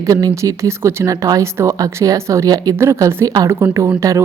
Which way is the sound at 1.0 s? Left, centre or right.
Right.